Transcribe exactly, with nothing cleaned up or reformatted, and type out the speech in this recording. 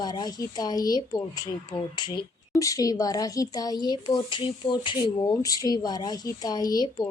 வராகி தாயே போற்றி போற்றி. ஓம் ஸ்ரீ வராகி தாயே போற்றி போற்றி. ஓம் ஸ்ரீ வராகி தாயே.